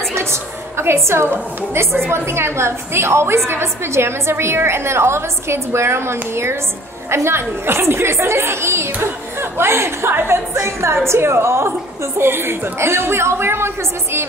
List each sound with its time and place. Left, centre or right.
0.1 s a woman's voice: right